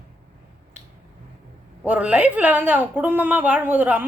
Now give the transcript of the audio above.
ஒரு லைஃப்பில் வந்து அவங்க குடும்பமாக வாழும்போது ஒரு அம்மா.